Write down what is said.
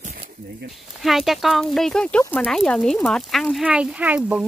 Hai cha con đi có một chút mà nãy giờ nghỉ mệt, ăn hai bụng.